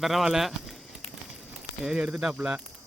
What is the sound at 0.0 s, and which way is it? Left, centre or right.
Speech, centre.